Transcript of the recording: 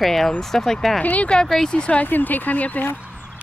Trail and stuff like that. Can you grab Gracie so I can take Honey up the hill?